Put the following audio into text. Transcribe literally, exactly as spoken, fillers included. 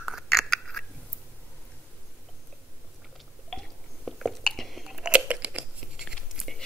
Ich